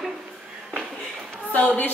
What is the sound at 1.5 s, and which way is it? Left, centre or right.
Speech, left.